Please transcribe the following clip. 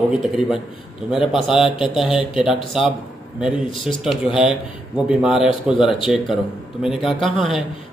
होगी तकरीबन। तो मेरे पास आया, कहता है कि डॉक्टर साहब मेरी सिस्टर जो है वो बीमार है, उसको ज़रा चेक करो। तो मैंने कहा कहाँ है?